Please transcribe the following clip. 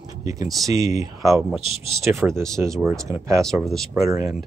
You can see how much stiffer this is where it's going to pass over the spreader end.